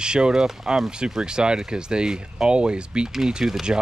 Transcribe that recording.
Showed up. I'm super excited because they always beat me to the job.